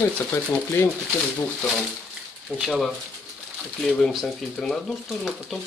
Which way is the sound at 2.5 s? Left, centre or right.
Centre.